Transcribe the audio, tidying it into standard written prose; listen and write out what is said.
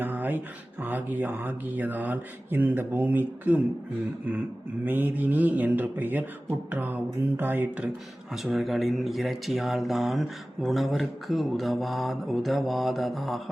ஆகியதால் இந்த பூமிக்கு மேதினி என்று பெயர் உண்டாயிற்று. அசுரர்களின் இறைச்சியால்தான் உணவிற்கு உதவாததாக.